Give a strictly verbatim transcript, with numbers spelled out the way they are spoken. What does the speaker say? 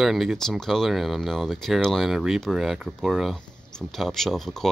Starting to get some color in them now. The Carolina Reaper Acropora from Top Shelf Aquatics.